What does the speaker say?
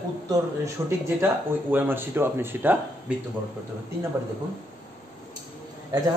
উত্তর সঠিক যেটা ওই ওএমআর শিটেও আপনি সেটা বৃত্ত ভরাট করতে হবে। 3 নম্বরে দেখুন, এজাহার।